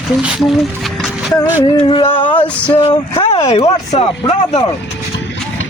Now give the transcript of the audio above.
Hey, what's up, brother?